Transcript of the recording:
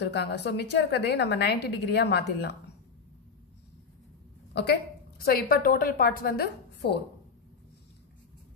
கொடுத்துருக்காங்க. ஸோ மிச்சம் இருக்கிறதையும் நம்ம 90 டிகிரியாக மாற்றிடலாம். ஓகே, ஸோ இப்போ டோட்டல் பார்ட்ஸ் வந்து 4.